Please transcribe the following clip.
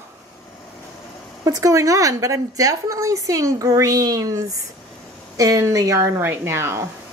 What's going on? But I'm definitely seeing greens in the yarn right now.